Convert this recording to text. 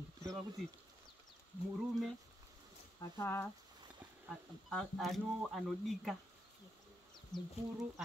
Kureva kuti murume anodika mukuru.